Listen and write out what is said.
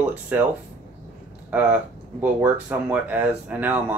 Itself will work somewhat as an Almond.